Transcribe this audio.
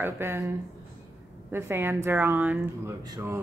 Open. The fans are on. Look, show